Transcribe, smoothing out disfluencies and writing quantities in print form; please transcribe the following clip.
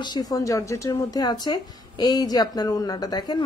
Chiffon জর্জেটের মধ্যে আছে। এই যে আপনার ওড়নাটা দেখেন।